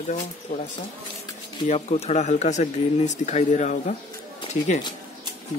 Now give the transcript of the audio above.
जाओ थोड़ा सा, ये आपको थोड़ा हल्का सा ग्रीननेस दिखाई दे रहा होगा, ठीक है।